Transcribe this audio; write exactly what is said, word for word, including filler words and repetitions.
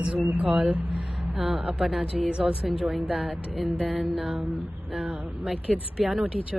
Zoom call. Uh, Aparna ji is also enjoying that. And then um, uh, my kids' piano teacher.